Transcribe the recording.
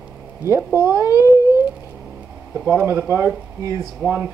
Yeah, boy! The bottom of the boat is one